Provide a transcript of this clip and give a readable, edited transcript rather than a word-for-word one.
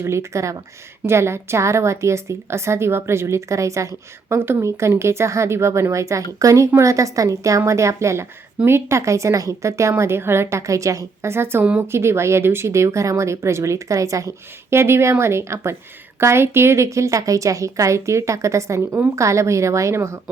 प्रज्वलित करावा. ज्याला 4 वाती असतील असा दिवा प्रज्वलित करायचा आहे. मग तुम्ही कणकेचा हा दिवा बनवायचा आहे. कणिक मळत असताना त्यामध्ये आपल्याला मीठ टाकायचं नाही, तर त्यामध्ये हळद टाकायची आहे. असा चौमुखी दिवा या दिवशी देवघरामध्ये प्रज्वलित करायचा आहे. या दिव्यामध्ये आपण काळे तीळ देखील टाकायचे आहे. काळे तीळ टाकत असताना ओम कालभैरवाय नमः.